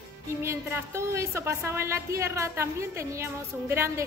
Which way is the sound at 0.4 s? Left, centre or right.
Centre.